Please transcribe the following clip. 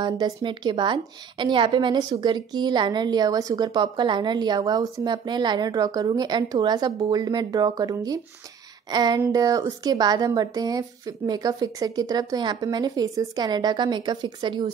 10 minute के बाद। And यहाँ पे मैंने शुगर की लाइनर लिया हुआ, शुगर पॉप का लाइनर लिया हुआ, उससे मैं अपने लाइनर ड्रॉ करूँगी एंड थोड़ा सा बोल्ड में ड्रॉ करूँगी। एंड उसके बाद हम बढ़ते हैं मेकअप फिक्सर की तरफ। तो यहाँ पे मैंने फेसेस कनाडा का makeup fixer use